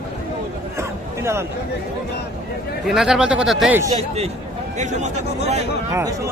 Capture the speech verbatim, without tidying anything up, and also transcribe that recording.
তিন হাজার। তিন হাজার বলতে কত? তেইশ। এই সমস্ত। হ্যাঁ।